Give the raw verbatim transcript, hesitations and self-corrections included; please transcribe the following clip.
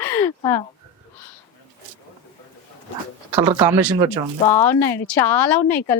ఆ, colour combination కూడా చూడండి. బాగున్నాయండి, చాలా ఉన్నాయి.